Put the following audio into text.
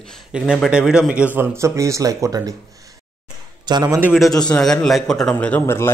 ఇక నేను పెట్టే వీడియో మీకు యూస్ఫుల్ అనిపిస్తే ప్లీజ్ లైక్ కొట్టండి. చాలా మంది వీడియో చూస్తున్నా కానీ లైక్ కొట్టడం లేదు. మీరు.